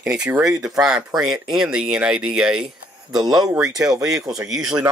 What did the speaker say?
And if you read the fine print in the NADA, the low retail vehicles are usually